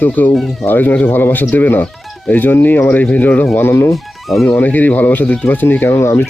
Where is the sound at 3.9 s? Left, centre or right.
Centre.